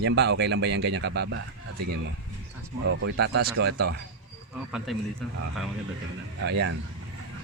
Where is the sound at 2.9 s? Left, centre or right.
Right.